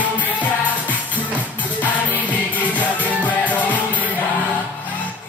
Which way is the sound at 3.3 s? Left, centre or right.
Left.